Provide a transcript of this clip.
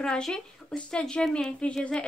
دراجي، أستاذ جامعي في الجزائر.